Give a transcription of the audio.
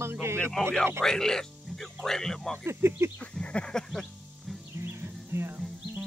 Go get a monkey on Craigslist. Get a Craigslist monkey. Yeah.